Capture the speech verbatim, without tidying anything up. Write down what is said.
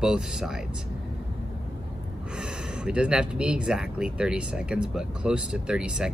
Both sides. It doesn't have to be exactly thirty seconds, but close to thirty seconds.